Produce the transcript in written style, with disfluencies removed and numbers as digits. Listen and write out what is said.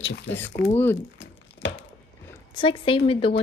It's good. It's like same with the one.